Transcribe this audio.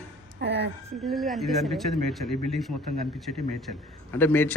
ఇల్లులు. ఇది కనిపించేది మేడ్చల్. ఈ బిల్డింగ్స్ మొత్తం కనిపించేటి మేడ్చల్. అంటే మేడ్చల్.